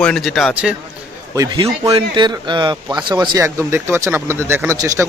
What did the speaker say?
Point যেটা আছে, ওই ভিউ পয়েন্টের পাশাপাশি একদম দেখতে পাচ্ছেন, আপনাদের দেখানোর চেষ্টা।